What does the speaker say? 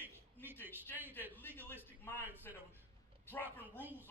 Need to exchange that legalistic mindset of dropping rules.